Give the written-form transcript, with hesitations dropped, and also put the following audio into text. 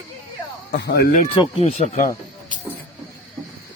Eller çok yumuşak ha.